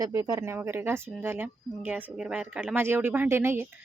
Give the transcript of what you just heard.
डबे भरण्या वगैरे घासून झाल्या, गॅस वगैरे बाहेर काढला. माझी एवढी भांडे नाही आहेत.